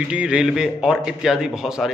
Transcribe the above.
Railway और इत्यादि बहुत सारे।